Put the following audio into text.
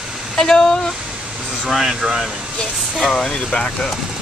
Hello. This is Ryan driving. Yes. Oh, I need to back up.